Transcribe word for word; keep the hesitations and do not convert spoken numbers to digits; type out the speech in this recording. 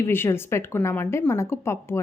Whistles పెట్టుకున్నామంటే మనకు పప్పు.